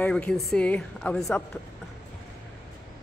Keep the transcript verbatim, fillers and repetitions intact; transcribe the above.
We can see I was up.